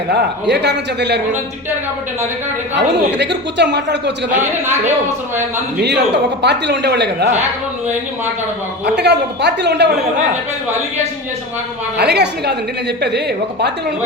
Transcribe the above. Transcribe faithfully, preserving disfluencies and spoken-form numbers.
కదా, ఏ కారణం చేత వెళ్ళారు మీరు? నన్ను తిట్టారు కాబట్టి నా రికార్డు రికార్డు ఉంది. అవును, ఒక దగ్గర కూర్చొని మాట్లాడుకోవచ్చు కదా. అయ్యే నాకేం అవసరం అయ్యా? నన్ను తిట్టు. మీరంతా ఒక పార్టీలో ఉండేవాళ్ళే కదా. శేఖరు, నువ్వన్నీ మాట్లాడబాకు. అట్ట కాదు, ఒక పార్టీలో ఉండేవాళ్ళు కదా. నువ్వు నేను చెప్పేది అలిగేషన్ చేసే మాట మాట్లాడు. అలిగేషన్ కాదండి నేను చెప్పేది, ఒక పార్టీలో.